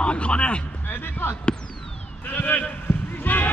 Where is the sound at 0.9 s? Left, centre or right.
Left.